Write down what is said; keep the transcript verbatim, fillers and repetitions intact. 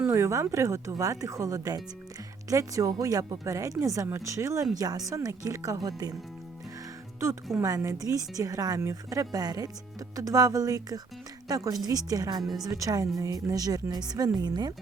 Пропоную вам приготувати холодець. Для цього я попередньо замочила м'ясо на кілька годин. Тут у мене двісті грамів реберець, тобто два великих, також двісті грамів звичайної нежирної свинини.